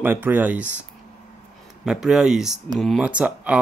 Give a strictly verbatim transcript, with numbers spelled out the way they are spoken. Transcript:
My prayer is. My prayer is, no matter how.